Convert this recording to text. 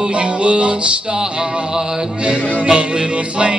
You would start a little flame.